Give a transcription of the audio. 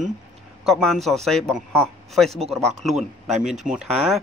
ក៏បានសរសេរបង្ហោះ Facebook របស់ខ្លួនដែលមានឈ្មោះថា។